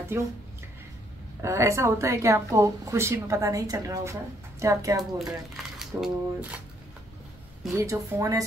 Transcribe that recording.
हूँ। ऐसा होता है कि आपको खुशी में पता नहीं चल रहा होता कि आप क्या बोल रहे हैं। तो ये जो फ़ोन है।